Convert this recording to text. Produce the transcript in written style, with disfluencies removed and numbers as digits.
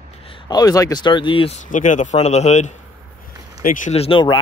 I always like to start these looking at the front of the hood. Make sure there's no rock.